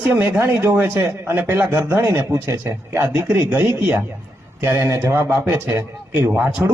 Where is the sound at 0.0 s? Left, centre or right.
Centre.